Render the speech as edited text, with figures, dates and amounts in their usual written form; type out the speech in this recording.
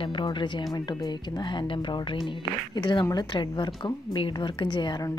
Embroidery ചെയ്യാൻ വേണ്ടി ഉപയോഗിക്കുന്ന hand embroidery needle. ഇതിൽ നമ്മൾ ത്രെഡ് വർക്കും ബീഡ് വർക്കും ചെയ്യാറുണ്ട്.